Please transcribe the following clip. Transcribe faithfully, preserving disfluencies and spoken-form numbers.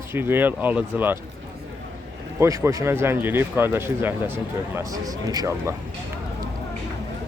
Ki, real alıcılar. Boş-boşuna zəng eləyib qardaşı zəhləsini tökməzsiniz inşallah.